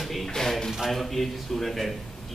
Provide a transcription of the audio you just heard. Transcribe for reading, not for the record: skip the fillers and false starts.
And I'm a PhD student at